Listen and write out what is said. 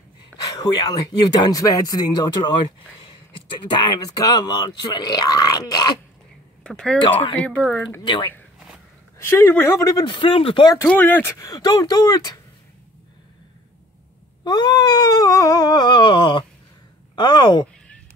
You've done bad things, Ultra Lord. The time has come, Ultra Lord. Prepare to be burned. Do it. Shane, we haven't even filmed part 2 yet. Don't do it. Ah! Ow.